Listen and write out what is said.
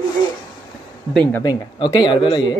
Venga, venga. Ok, a ver, ahí, ¿eh?